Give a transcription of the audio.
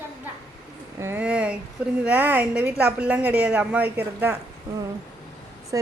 புரிஞ்சுதா? இந்த வீட்டில் அப்படிலாம் கிடையாது, அம்மா வைக்கிறது தான். ம். சரி.